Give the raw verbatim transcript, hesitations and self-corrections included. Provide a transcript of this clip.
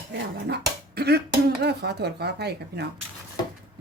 แล้วแล้วเนาะ เออขอโทษขออภัยค่ะพี่น้อง